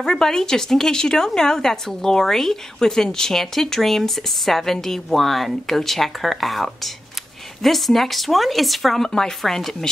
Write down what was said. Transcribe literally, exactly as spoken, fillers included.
Everybody, just in case you don't know, that's Lori with Enchanted Dreams seventy-one. Go check her out. This next one is from my friend Michelle.